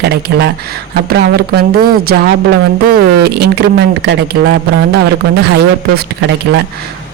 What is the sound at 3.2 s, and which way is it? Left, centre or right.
Speech, right.